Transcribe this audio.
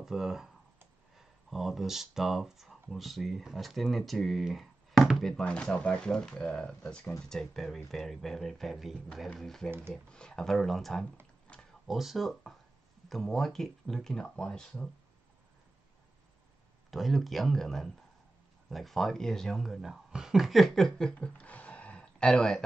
Other stuff. We'll see. I still need to beat my entire backlog. That's going to take very, very, very, very, very, very, very, a very long time. Also, the more I keep looking at myself, do I look younger, man? Like 5 years younger now. Anyway,